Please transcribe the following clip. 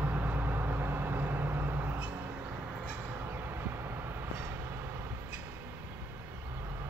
(no speech)